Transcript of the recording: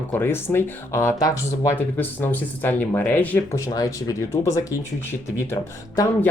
Корисний. А також не забувайте підписуватися на усі соціальні мережі, починаючи від Ютуба, закінчуючи Твіттером. Там я